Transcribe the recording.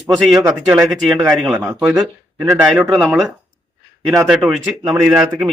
Dispose ചെയ്യുകയോ കത്തിച്ച് കളയൊക്കെ ചെയ്യേണ്ട കാര്യങ്ങളാണ്. അപ്പോൾ ഇതിൻ്റെ ഡയലൂട്ടർ നമ്മൾ ഇതിനകത്തായിട്ട് ഒഴിച്ച് നമ്മൾ ഇതിനകത്തേക്ക്